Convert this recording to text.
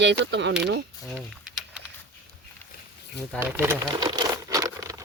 ใหญ่สุดต้องเอานี่นู้ เออ มือตาได้เจ๊นะครับ